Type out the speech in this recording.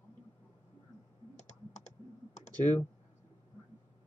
2.